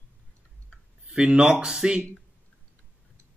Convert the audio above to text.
Phenoxy.